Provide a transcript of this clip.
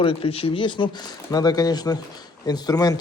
Ключів є, ну, треба, звісно, інструмент.